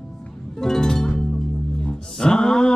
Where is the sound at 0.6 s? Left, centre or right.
Centre.